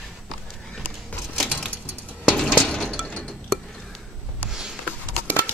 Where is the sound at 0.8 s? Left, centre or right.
Left.